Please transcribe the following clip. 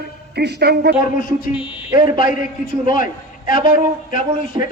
কৃষ্ণাঙ্গ কর্মসূচি, এর বাইরে কিছু নয়। এবারও কেবলই সেটা।